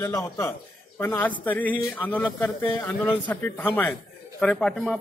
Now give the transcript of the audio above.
होतं, पण आज तरीही आंदोलनकर्ते आंदोलनासाठी ठाम आहेत. तर पाठिंबा.